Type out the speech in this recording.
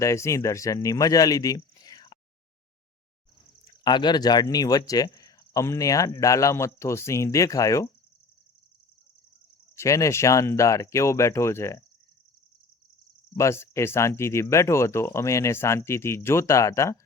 સિંહ દર્શનની મજા લીધી. આગળ ઝાડની વચ્ચે અમને આ ડાલામથ્થો સિંહ દેખાયો છે ને, શાનદાર કેવો બેઠો છે. બસ એ શાંતિથી બેઠો હતો, અમે એને શાંતિથી જોતા હતા.